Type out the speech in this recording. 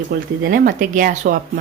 ಕೊಳ್ತಿದ್ದೇನೆ. ಮತ್ತು gas of.